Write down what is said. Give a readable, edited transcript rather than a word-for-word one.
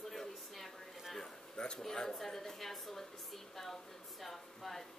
Literally snap her in and out. Yeah, that's what I wanted. Instead of the hassle with the seatbelt and stuff, but.